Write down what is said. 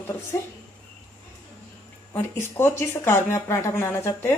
तरफ से। और इसको जिस आकार में आप पराठा बनाना चाहते